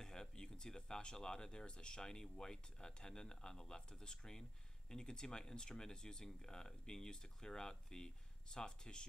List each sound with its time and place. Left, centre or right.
0.0 s speech: centre